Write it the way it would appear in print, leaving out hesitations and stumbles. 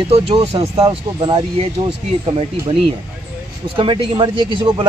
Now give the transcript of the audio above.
तो जो संस्था उसको बना रही है, जो उसकी एक कमेटी बनी है, उस कमेटी की मर्जी है किसी को बुला।